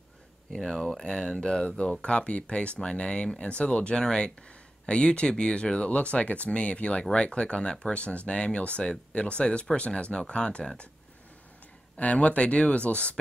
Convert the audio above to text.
you know, and they'll copy paste my name, and so they'll generate a YouTube user that looks like it's me. If you like right click on that person's name, it'll say this person has no content. And what they do is they'll